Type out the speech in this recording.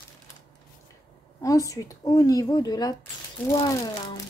Ensuite, au niveau de la toile.